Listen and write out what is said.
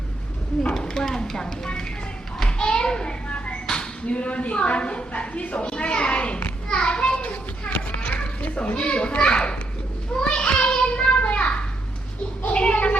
นี่กว้างจังเอง นิวโรดิการที่ส่งให้ไง เหลือแค่หนึ่งถังแล้ว ที่ส่งที่อยู่ให้อะ อุ้ยแอร์เย็นมากเลยอ่ะ เอ็ม